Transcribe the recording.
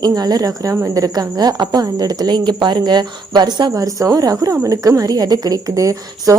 இங்கால ரகுராம் வந்திருக்காங்க. அப்ப அந்த இடத்துல இங்க பாருங்க, வருஷா வருஷம் ரகுராமனுக்கு மரியாதை கிடைக்குது. சோ